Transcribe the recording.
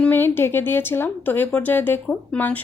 Minute ঢেকে দিয়েছিলাম। তো এ পর্যায়ে দেখুন মাংস।